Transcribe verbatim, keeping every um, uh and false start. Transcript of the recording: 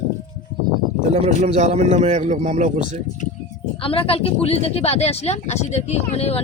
তাহলে আমরা শুনলাম যে আলামের নামে এক লোক মামলাও করছে। আমরা কালকে পুলিশ দেখি বাদে আসলাম, আসি দেখি ওখানে।